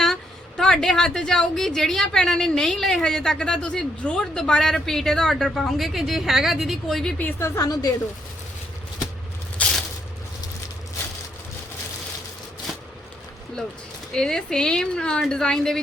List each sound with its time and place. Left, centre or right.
0.0 s a woman's voice: centre
7.2 s a woman's voice: left
7.4 s a woman's voice: left
9.6 s a sound: left
12.7 s a sound: centre
14.1 s a woman's voice: centre